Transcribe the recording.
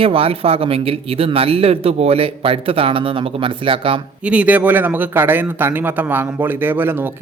വാൽഭാഗമെങ്കിൽ ഇത് നല്ലതുപോലെ പഴുത്തതാണെന്ന് നമുക്ക് മനസ്സിലാക്കാം. ഇനി ഇതേപോലെ നമുക്ക് കടയിൽ നിന്ന് തണ്ണിമത്തൻ വാങ്ങുമ്പോൾ ഇതേപോലെ നോക്കി.